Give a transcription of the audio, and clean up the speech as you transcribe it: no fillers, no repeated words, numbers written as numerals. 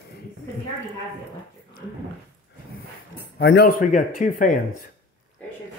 Because he already has the electric on. I noticed we got two fans. There's your